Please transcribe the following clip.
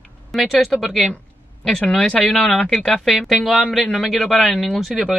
Me he hecho esto porque eso, no he desayunado nada más que el café. Tengo hambre, no me quiero parar en ningún sitio porque